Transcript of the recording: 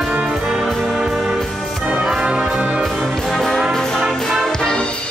(no speech)